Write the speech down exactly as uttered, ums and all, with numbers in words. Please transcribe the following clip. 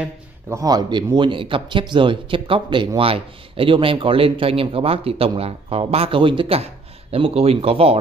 Có hỏi để mua những cái cặp chép rời, chép cóc để ngoài. Đấy, thì hôm nay em có lên cho anh em các bác thì tổng là có ba cấu hình tất cả. Đấy, một cấu hình có vỏ.